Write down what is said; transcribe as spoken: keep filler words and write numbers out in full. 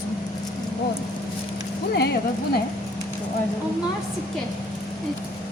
O, bu ne ya da bu ne? Bu acaba? Onlar sikke.